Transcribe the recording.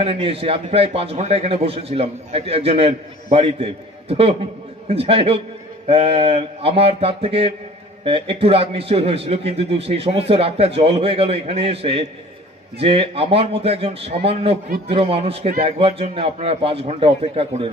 নিয়ে এসে আমি প্রায় 5 ঘন্টা এখানে বসেছিলাম একজনের বাড়িতে। তো যাই হোক, আমার তার থেকে একটু রাগ নিশ্চয় হয়েছিল, কিন্তু সেই সমস্ত রাগটা জল হয়ে গেল এখানে এসে, যে আমার মতো একজন সামান্য ক্ষুদ্র মানুষকে দেখবার জন্য আপনারা 5 ঘন্টা অপেক্ষা করে।